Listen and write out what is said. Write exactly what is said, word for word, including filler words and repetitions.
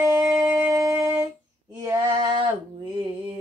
Yahweh.